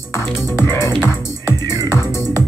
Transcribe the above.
Come here.